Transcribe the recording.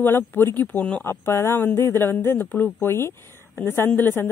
புழுவெல்லாம் பொறுக்கி போடணும். அப்போ தான் வந்து இதில் வந்து அந்த புழு போய் அந்த சந்தில்.